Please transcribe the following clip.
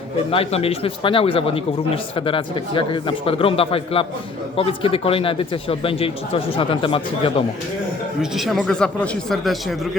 Night. No, mieliśmy wspaniałych zawodników również z federacji, takich jak na przykład Gromda Fight Club. Powiedz, kiedy kolejna edycja się odbędzie i czy coś już na ten temat wiadomo. Już dzisiaj mogę zaprosić serdecznie.